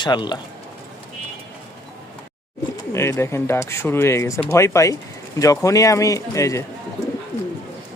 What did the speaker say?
মাশাআল্লাহ। এই দেখেন ডাক শুরু হয়ে গেছে। ভয় পাই যখনই আমি, এই যে।